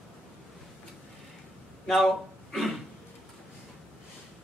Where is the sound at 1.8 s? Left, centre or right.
Centre.